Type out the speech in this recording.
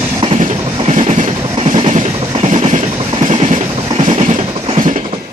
(no speech)